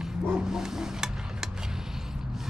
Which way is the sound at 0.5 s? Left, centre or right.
Centre.